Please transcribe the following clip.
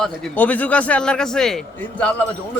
অভিযোগ আছে আল্লাহর কাছে? আল্লাহ।